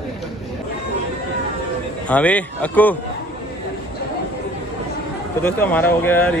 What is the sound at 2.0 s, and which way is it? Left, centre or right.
Speech, centre.